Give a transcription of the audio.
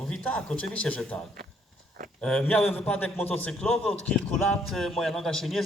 Mówi tak, oczywiście, że tak. Miałem wypadek motocyklowy, od kilku lat moja noga się nie